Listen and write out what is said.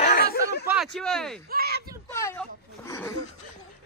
Lasă-l în pace, băi! Aia vin cu aia.